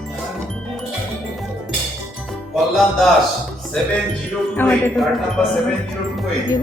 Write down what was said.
Kalyan Das, 7028, card number 7028.